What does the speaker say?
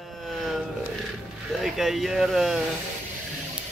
ተቀየረ።